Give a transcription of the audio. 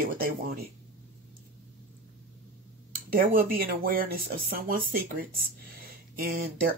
What they wanted. There will be an awareness of someone's secrets, and they're